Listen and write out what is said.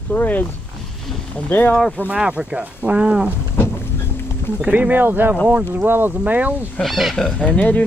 There is, and they are from Africa. Wow. The females have horns as well as the males, and they do.